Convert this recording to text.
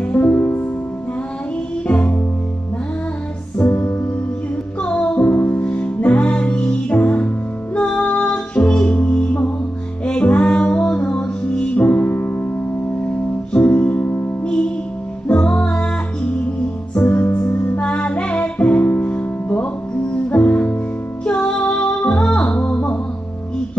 をつないでまっすぐ行こう。涙の日も笑顔の日も君の愛に包まれて僕は今日も生き。